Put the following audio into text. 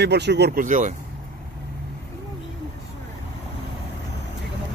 Большую горку сделаем.